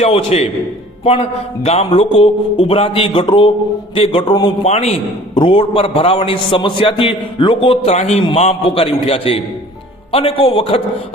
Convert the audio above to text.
છે, પણ ગામ લોકો ઉભરાતી ગટરો, તે ગટરોનું પાણી રોડ પર ભરાવાની સમસ્યાથી લોકો ત્રાહિમામ પોકારી ઉઠ્યા છે. અનેકો વખત.